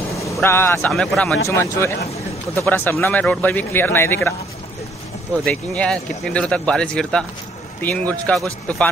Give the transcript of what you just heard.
पूरा सामने पूरा मंचू मंचू है, तो पूरा सामना में रोड पर भी क्लियर नहीं दिख रहा। तो देखेंगे कितनी दूर तक बारिश गिरता। 3 गुज का कुछ तूफान।